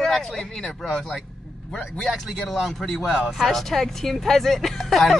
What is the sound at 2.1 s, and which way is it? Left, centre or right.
Speech, centre.